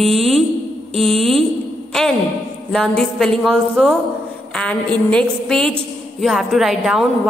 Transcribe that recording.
Learn the spelling also. And in next page you have to write down.